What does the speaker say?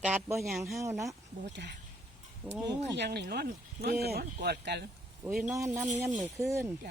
กัดบ่หยังเฮาเนาะ บ่จ้า โอ้ คือยังนี่นอนนอนก็นอนกอดกัน อุ้ยนอนน้ำย่ำมือคืน